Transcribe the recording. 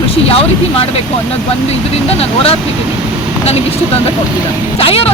ಕೃಷಿ ಯಾವ ರೀತಿ ಮಾಡಬೇಕು ಅನ್ನೋದು ಒಂದು ಇದರಿಂದ ನಾನು ಹೋರಾಡ್ತಿದ್ದೀನಿ. ನನಗಿಷ್ಟು ತೊಂದರೆ ಕೊಡ್ತಿದ್ದಾರೆ. ಹೈಯರ್.